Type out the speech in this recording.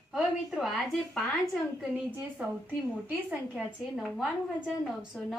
હવે મિત્રો, આ જે 5 અંકની જે સૌથી મોટી સંખ્યા છે 99,900.